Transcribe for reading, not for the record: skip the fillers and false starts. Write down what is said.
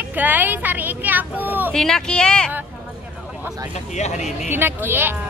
Guys, hari ini aku Dina kiye. Dina kiye hari ini. Dina kiye.